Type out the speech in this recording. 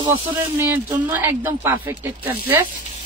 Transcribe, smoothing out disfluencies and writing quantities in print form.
বছরের মেয়ের জন্য একদম পারফেক্ট একটা ড্রেস।